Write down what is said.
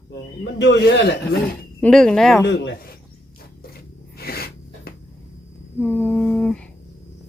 มันอยู่อยู่นั่นแหละมัน มันดึงแล้ว มันลึงเลย อืม